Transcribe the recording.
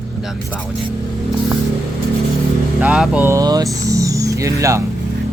Madami pa ako niyan. Tapos, yun lang.